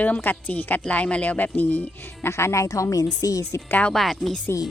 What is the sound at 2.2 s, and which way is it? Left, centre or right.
A woman's voice, left.